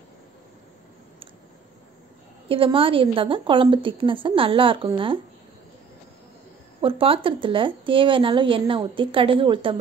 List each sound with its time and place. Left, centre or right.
2.4 s speech: right
6.8 s speech: right